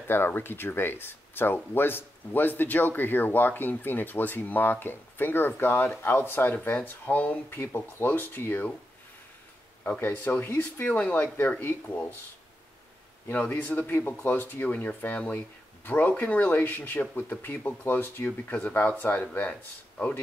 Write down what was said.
That out, Ricky Gervais. So was the Joker here, Joaquin Phoenix, was he mocking? Finger of God, outside events, home, people close to you. Okay, so he's feeling like they're equals. You know, these are the people close to you in your family. Broken relationship with the people close to you because of outside events. OD.